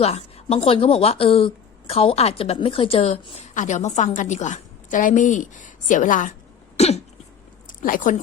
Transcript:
ว่า บางคนก็บอกว่า เออเขาอาจจะแบบไม่เคยเจอ อ่ะเดี๋ยวมาฟังกันดีกว่า จะได้ไม่เสียเวลา หลายคน